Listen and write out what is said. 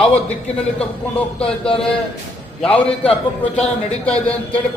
ಯಾವ ದಿಕ್ಕಿನಲ್ಲಿ ತೆಗೆದುಕೊಂಡು ಹೋಗ್ತಾ ಇದ್ದಾರೆ, ಯಾವ ರೀತಿ ಅಪಪ್ರಚಾರ ನಡೀತಾ ಇದೆ ಅಂತೇಳಿ.